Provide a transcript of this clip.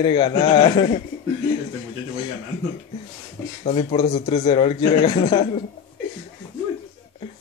Quiere ganar. Este muchacho voy ganando. No le importa su 3-0, él quiere ganar.